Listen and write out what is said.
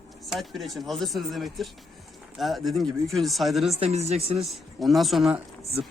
Side bira için hazırsınız demektir. Dediğim gibi ilk önce sider'ınızı temizleyeceksiniz. Ondan sonra zıp.